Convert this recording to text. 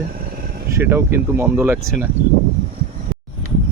সেটাও কিন্তু মন্দ লাগছে না।